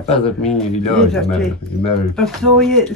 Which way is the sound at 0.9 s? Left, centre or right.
Centre.